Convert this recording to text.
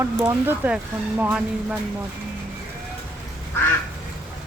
বন্ধ তো এখন, মহানির্বাণ মঠ।